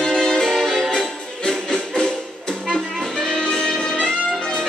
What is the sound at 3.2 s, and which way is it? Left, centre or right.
Music, left.